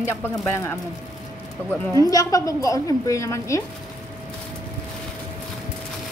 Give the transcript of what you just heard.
Hindi ako paghambala nga amo. Pagwa mo. Hindi ako pagbanggaan, siyempre naman eh.